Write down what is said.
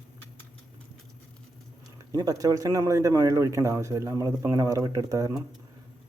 ഇനി പച്ച വെളിച്ചെണ്ണ നമ്മളിതിന്റെ മുകളിൽ ഒഴിക്കേണ്ട ആവശ്യമില്ല. നമ്മളിതിപ്പോൾ ഇങ്ങനെ വറവിട്ടെടുത്ത കാരണം.